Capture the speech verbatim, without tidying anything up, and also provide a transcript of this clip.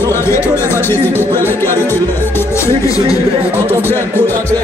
Ghetto na chizi kupeleke hadi kile. Shiki shiki out of ten kula ten.